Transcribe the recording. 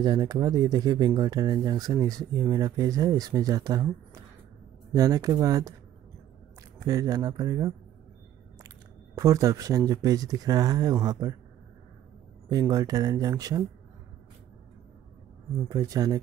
जाने के बाद ये देखिए बंगाल टैलेंट जंक्शन, ये मेरा पेज है, इसमें जाता हूँ। जाने के बाद फिर जाना पड़ेगा फोर्थ ऑप्शन जो पेज दिख रहा है वहाँ पर बंगाल टैलेंट जंक्शन, वहाँ पर जाने।